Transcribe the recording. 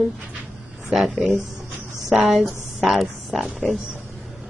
Sad face. Sad, sad, sad face.